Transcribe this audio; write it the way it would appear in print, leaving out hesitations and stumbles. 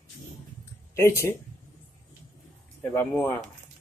Leche. Le vamos a